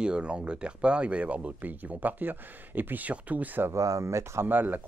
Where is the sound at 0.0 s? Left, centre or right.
Right.